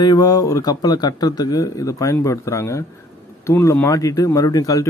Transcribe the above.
விரைவாக ஒரு கப்பலை கட்டுறதுக்கு இதை பயன்படுத்துகிறாங்க. தூணில் மாட்டிட்டு மறுபடியும் கழட்டி.